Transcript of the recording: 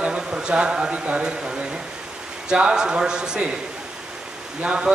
एवं प्रचार आदि कार्य कर रहे हैं। 4 वर्ष से यहाँ पर।